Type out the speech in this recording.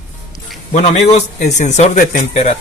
Bueno amigos, el sensor de temperatura.